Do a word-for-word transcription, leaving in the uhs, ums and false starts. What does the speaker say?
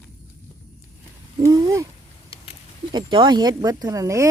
เอ้ย มันก็จ่อเห็ดเบิดเท่านั้นเอง